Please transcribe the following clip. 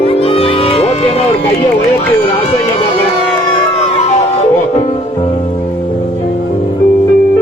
ஓகேனா ஒரு கையை உயர்த்தி ஒரு அசைங்க பார்க்கலாம். ஓகே.